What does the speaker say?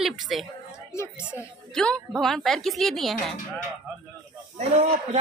Lift से? Lift से। क्यों, भगवान पैर किस लिए दिए हैं?